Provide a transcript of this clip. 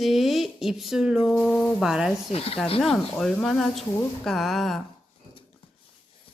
입술로 말할 수 있다면 얼마나 좋을까.